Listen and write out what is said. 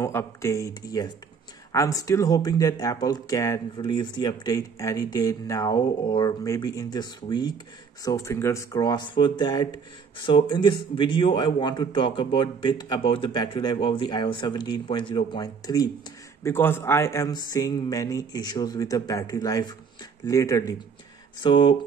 Update yet. I'm still hoping that Apple can release the update any day now or maybe in this week. So fingers crossed for that. So in this video, I want to talk about bit about the battery life of the iOS 17.0.3 because I am seeing many issues with the battery life lately. So